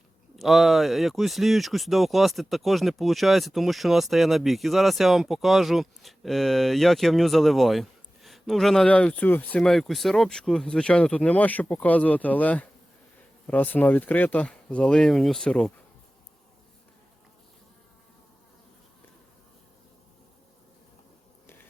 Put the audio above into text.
А якусь ліючку сюди вкласти також не виходить, тому що вона стає на бік. І зараз я вам покажу, як я в ню заливаю. Ну, вже наляю в цю сімейку сиропчику. Звичайно, тут нема що показувати, але раз вона відкрита, залиємо в ню сироп.